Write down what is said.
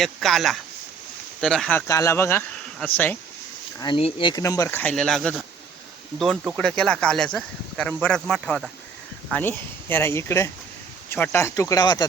एक काला, तर हा काला बघा असा आहे आणि एक नंबर खायला लागत. दोन तुकडं केला काल्याचं, कारण बराच मोठा होता. आणि याला इकडे छोटा तुकडा होता.